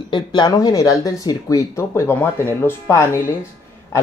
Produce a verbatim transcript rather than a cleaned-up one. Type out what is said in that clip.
El plano general del circuito, pues vamos a tener los paneles.